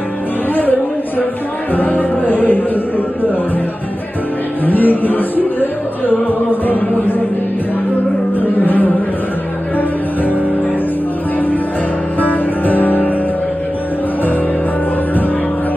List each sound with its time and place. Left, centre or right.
1.7 s music: left
4.6 s music: left
8.4 s music: left
12.2 s music: left